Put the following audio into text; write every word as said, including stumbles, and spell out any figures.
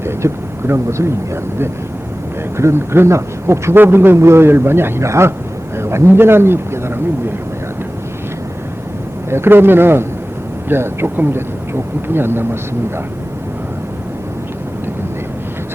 즉 그런 것을 의미하는데, 그런 그러나 꼭 죽어버린 것이 무여열반이 아니라 완전한 깨달음이 무여열반이다. 그러면은 이제 조금 이제 조금뿐이 안 남았습니다. 되겠네요.